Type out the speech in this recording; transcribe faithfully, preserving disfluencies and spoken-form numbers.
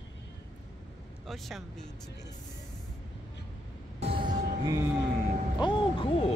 オーシャンビーチです。 Mm. Oh, cool.